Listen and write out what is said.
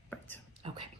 Right. Okay.